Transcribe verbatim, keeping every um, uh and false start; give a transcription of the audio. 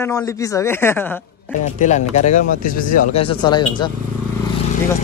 And only piece हो कि। यहाँ तेल हाल्ने कार्यक्रम, त्यसपछि हल्का यसो चलाइ हुन्छ। के कस्तो।